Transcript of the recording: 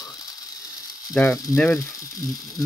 That never.